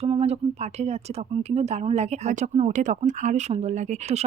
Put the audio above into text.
মামা যখন পাঠে যাচ্ছে তখন কিন্তু দারুণ লাগে, আর যখন ওঠে তখন আরও সুন্দর লাগে। তো।